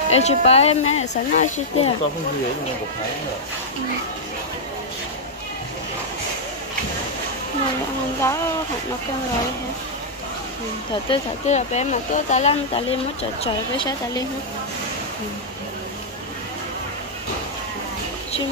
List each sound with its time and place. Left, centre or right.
0.1 s speech: left
8.2 s a woman's voice: centre
11.1 s a woman's voice: left